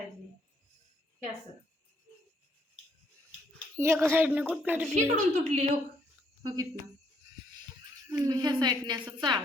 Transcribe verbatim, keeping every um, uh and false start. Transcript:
हे असं. एका साईडने कुठनं तुटली? इकडून तुटली हो हो कितना ह्या साईडने असं चाळ.